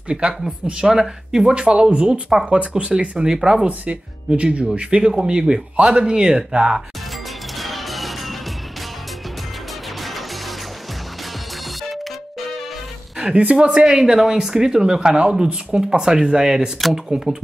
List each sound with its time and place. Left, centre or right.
0.1 s speech: right
1.5 s speech: right
3.6 s speech: right
7.5 s music: centre
13.3 s speech: right
13.8 s speech: centre